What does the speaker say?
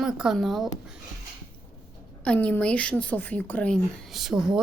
Канал Animations of Ukraine. Сьогодні.